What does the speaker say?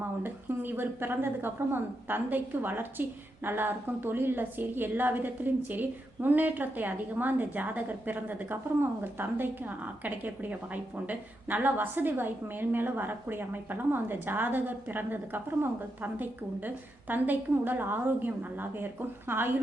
உண்டு. இவர் பிறந்ததுக்கப்புறம் அந்த தந்தைக்கு வளர்ச்சி நல்லாயிருக்கும். தொழிலில் சரி, எல்லா விதத்துலேயும் சரி, முன்னேற்றத்தை அதிகமாக அந்த ஜாதகர் பிறந்ததுக்கப்புறம் அவங்க தந்தைக்கு கிடைக்கக்கூடிய வாய்ப்பு உண்டு. நல்ல வசதி வாய்ப்பு மேல் மேலே வரக்கூடிய அமைப்பெல்லாம் அந்த ஜாதகர் பிறந்ததுக்கப்புறம் அவங்க தந்தைக்கு உண்டு. தந்தைக்கும் உடல் ஆரோக்கியம் நல்லாவே இருக்கும். ஆயுள்.